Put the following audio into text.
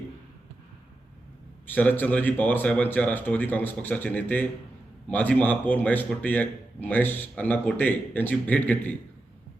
शरदचंद्रजी पवार साहेबांच्या राष्ट्रवादी काँग्रेस पक्षाचे नेते, माजी महापौर महेश अण्णा कोटे यांची भेट घेतली.